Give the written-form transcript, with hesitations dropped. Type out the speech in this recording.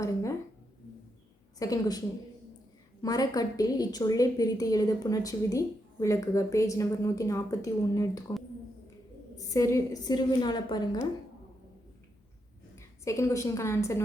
பாருங்கள். Second question, மரக்கட்டில் இச்சொல்லை பிரித்து எழுத புணர்ச்சி விதி விளக்குக. பேஜ் நம்பர் 141 எடுத்துக்கோங்க. சிறுவினால பாருங்கள். Second கொஷினுக்கான answer.